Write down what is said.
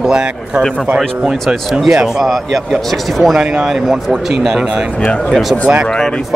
Black, carbon fiber. Different Price points, I assume. Yeah, so. Yep, $64.99 and $114.99. Perfect. Yeah. Yep, so black carbon